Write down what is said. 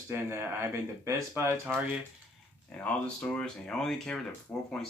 Understand that I've been to Best Buy, Target, and all the stores, and you only carry the 4.7.